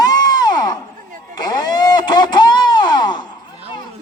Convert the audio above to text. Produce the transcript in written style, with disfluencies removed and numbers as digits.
కేక!